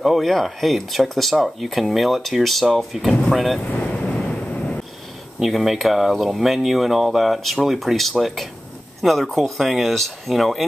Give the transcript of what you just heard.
Oh yeah, hey, check this out. You can mail it to yourself, you can print it, you can make a little menu and all that. It's really pretty slick. Another cool thing is, you know,